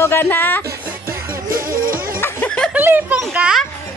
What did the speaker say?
Logan, ha? Lipong ka?